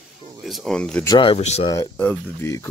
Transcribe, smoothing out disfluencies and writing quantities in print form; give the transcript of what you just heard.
Is on the driver's side of the vehicle.